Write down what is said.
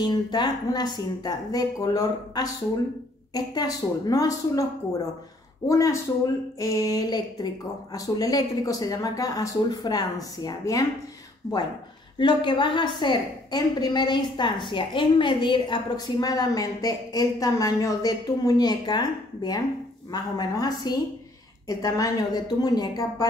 Una cinta de color azul, este azul, no azul oscuro, un azul eléctrico se llama acá azul Francia, ¿bien? Bueno, lo que vas a hacer en primera instancia es medir aproximadamente el tamaño de tu muñeca, ¿bien? Más o menos así, el tamaño de tu muñeca.